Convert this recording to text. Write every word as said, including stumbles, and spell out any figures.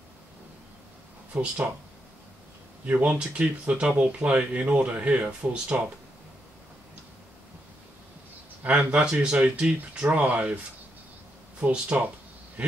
Full stop. You want to keep the double play in order here full stop. And that is a deep drive full stop.